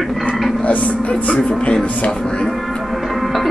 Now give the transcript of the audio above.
That's super pain and suffering.